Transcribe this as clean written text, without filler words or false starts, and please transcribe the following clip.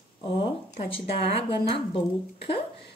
Ó, tá de dar água na boca.